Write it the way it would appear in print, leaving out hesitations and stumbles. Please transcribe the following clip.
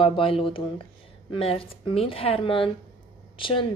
Bajlódunk, mert mindhárman csöndben.